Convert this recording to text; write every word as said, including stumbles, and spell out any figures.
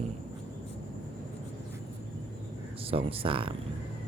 สองสาม